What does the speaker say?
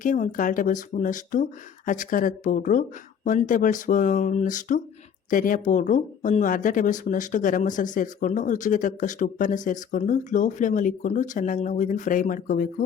ಒಂದು 1/4 ಟೇಬಲ್ ಸ್ಪೂನಷ್ಟು ಅಚ್ಕಾರದ ಪೌಡ್ರು, 1 ಟೇಬಲ್ ಸ್ಪೂನಷ್ಟು ಧನಿಯಾ ಪೌಡ್ರು, ಒಂದು ಅರ್ಧ ಟೇಬಲ್ ಸ್ಪೂನಷ್ಟು ಗರಂ ಮಸಾಲೆ ಸೇರಿಸ್ಕೊಂಡು, ರುಚಿಗೆ ತಕ್ಕಷ್ಟು ಉಪ್ಪನ್ನು ಸೇರಿಸ್ಕೊಂಡು, ಲೋ ಫ್ಲೇಮಲ್ಲಿ ಇಟ್ಕೊಂಡು ಚೆನ್ನಾಗಿ ನಾವು ಇದನ್ನು ಫ್ರೈ ಮಾಡ್ಕೋಬೇಕು.